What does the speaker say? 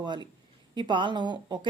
ఈ పాలను ఒకే